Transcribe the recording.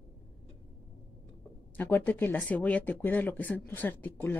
Acuérdate que la cebolla te cuida lo que son tus articulaciones.